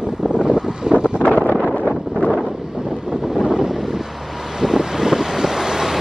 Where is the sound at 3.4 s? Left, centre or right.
Centre.